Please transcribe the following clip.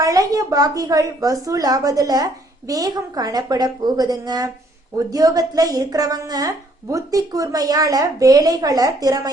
பழைய பாக்கிகள் வசூலாவதுல வேகம் காணப்பட போகுதுங்க. உத்தியோகத்துல இருக்கிறவங்க புத்தி கூர்மையால வேலைகளை திறமை.